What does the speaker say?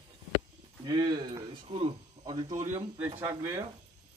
ये school auditorium प्रेक्षागृह।